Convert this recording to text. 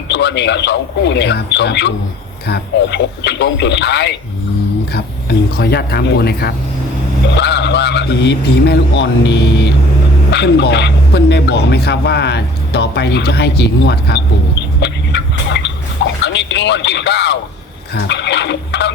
ตัวนี่ละสองคู่นี่ ครับ สองชุด ครับปู่ครับ เออเป็นโค้งสุดท้าย อืมครับอันขออนุญาตถามปู่หน่อยครับ ว่า ผีแม่ลูกอ่อนนี่เพื่อนได้บอกไหมครับว่าต่อไปนี้จะให้กี่งวดครับปู่ อันนี้เป็นงวดที่9 ครับ ถ้า